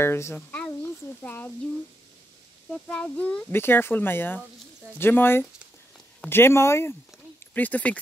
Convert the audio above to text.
Ah oui, c'est pas doux. C'est pas doux. Be careful, Maya. Jemoy. Jemoy. Please to fix.